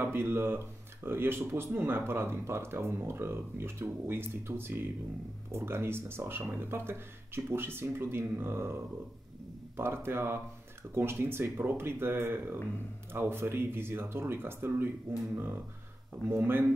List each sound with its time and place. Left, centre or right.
0.0 s speech: right